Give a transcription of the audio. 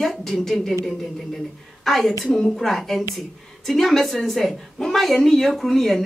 Dendendendendenden a yɛte mo mu koraa ɛnte. Nti nea mɛsrɛ ne sɛ momma yɛne yɛn kunu ne yɛn.